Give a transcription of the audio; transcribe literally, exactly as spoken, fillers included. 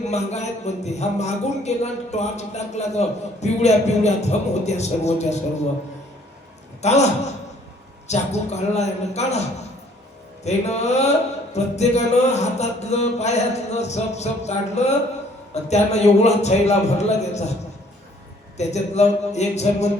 मागा आहेत म्हणते. हा मागून गेला, टॉर्च टाकला तर पिवळ्या पिवळ्या धम होत्या सर्वच्या सर्व. काढा चाकू काढला यानं, काढा. त्यानं प्रत्येकानं हातातलं पायातलं सब सब काढलं आणि त्यानं एवढा थैला भरला त्याचा. त्याच्यातला एक जण म्हणते.